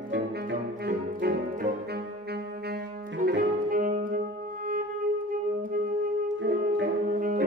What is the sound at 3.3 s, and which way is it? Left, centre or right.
Saxophone, right.